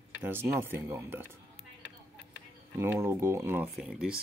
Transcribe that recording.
There's nothing on that. No logo, nothing. This